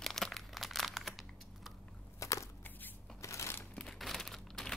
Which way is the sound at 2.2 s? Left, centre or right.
Left.